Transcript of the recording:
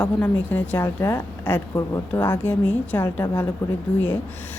তখন আমি এখানে চালটা অ্যাড করব। তো আগে আমি চালটা ভালো করে ধুয়ে